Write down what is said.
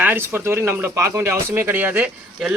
சாரீஸ் பொறுத்தவரைக்கும் நம்மளை பார்க்க வேண்டிய அவசியமே கிடையாது.